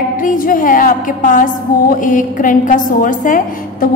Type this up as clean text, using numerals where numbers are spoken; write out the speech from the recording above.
Battery जो है आपके पास वो एक करंट का सोर्स है, तो।